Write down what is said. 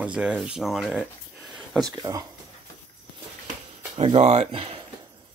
Was it. It's not it. Let's go. I got.